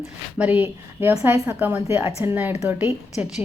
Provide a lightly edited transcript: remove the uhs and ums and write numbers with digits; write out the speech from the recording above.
మరి వ్యవసాయ శాఖ మంత్రి అచ్చెన్నాయుడు తోటి.